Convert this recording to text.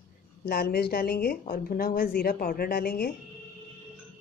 लाल मिर्च डालेंगे और भुना हुआ ज़ीरा पाउडर डालेंगे।